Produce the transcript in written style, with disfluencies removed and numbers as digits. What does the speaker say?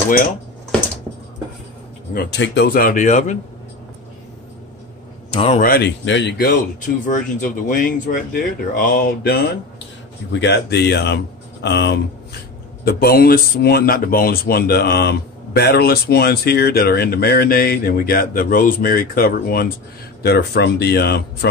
Well, I'm going to take those out of the oven. Alrighty, there you go. The two versions of the wings right there. They're all done. We got the boneless one, not the boneless one, the batterless ones here that are in the marinade, and we got the rosemary covered ones that are from the